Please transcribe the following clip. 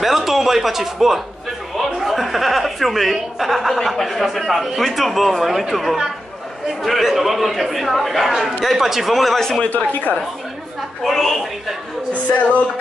Belo tombo aí, Patife. Boa. Filmei. Muito bom, mano, muito bom. E aí, Patife, vamos levar esse monitor aqui, cara? Você é louco.